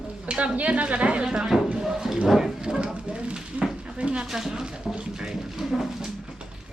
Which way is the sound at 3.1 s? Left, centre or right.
Right.